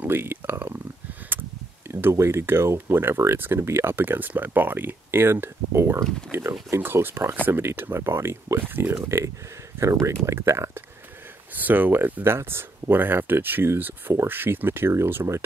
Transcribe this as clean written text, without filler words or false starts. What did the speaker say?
the way to go whenever it's going to be up against my body and or, you know, in close proximity to my body with, you know, a kind of rig like that. So that's what I have to choose for sheath materials or my